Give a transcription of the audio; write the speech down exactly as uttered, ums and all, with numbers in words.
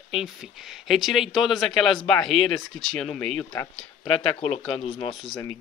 Enfim, retirei todas aquelas barreiras que tinha no meio, tá? Pra tá colocando os nossos amiguinhos.